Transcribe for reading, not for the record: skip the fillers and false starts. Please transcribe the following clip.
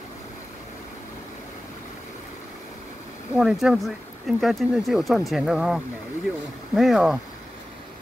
哇，你这样子应该今天就有赚钱了哈。没有。没有。